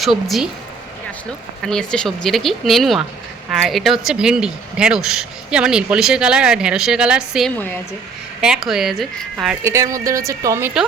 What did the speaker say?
সবজি আসলো আর নিয়ে এসছে সবজি। এটা কি নেনুয়া, আর এটা হচ্ছে ভেন্ডি, ঢেঁড়স। এই আমার নীল পলিশের কালার আর ঢেঁড়সের কালার সেম হয়ে আছে, এক হয়ে গেছে। আর এটার মধ্যে রয়েছে টমেটো।